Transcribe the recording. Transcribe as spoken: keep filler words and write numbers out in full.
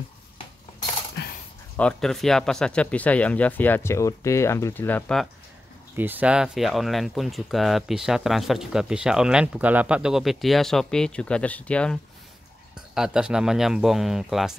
Order via apa saja bisa ya Om ya, via C O D, ambil di lapak bisa, via online pun juga bisa, transfer juga bisa. Online Bukalapak, Tokopedia, Shopee juga tersedia Om, atas namanya Mbong Klasik.